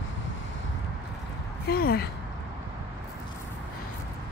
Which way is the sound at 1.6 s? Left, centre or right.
Left.